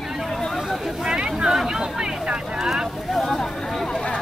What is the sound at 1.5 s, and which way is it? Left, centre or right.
Speech, centre.